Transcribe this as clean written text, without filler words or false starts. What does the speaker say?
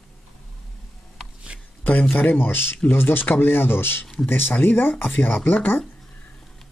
Trenzaremos los dos cableados de salida hacia la placa.